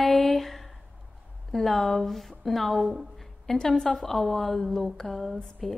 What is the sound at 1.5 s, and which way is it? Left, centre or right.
A woman's voice, centre.